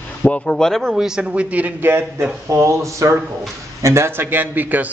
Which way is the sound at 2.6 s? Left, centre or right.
Right.